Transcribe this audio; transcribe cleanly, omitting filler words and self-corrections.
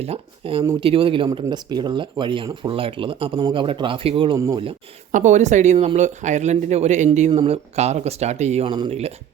120 കിലോമീറ്ററിന്റെ സ്പീഡുള്ള വഴിയാണ് ഫുള്ളായിട്ടുള്ളത്. അപ്പോൾ നമുക്ക് അവിടെ ട്രാഫിക്കുകളൊന്നുമില്ല. അപ്പോൾ ഒരു സൈഡിൽ നിന്ന് നമ്മൾ അയർലൻഡിന്റെ ഒരു എൻഡിൽ നിന്ന് നമ്മൾ കാറൊക്കെ സ്റ്റാർട്ട് ചെയ്യുകയാണെന്നുണ്ടെങ്കിൽ.